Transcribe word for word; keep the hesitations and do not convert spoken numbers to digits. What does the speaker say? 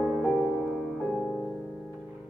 (no speech)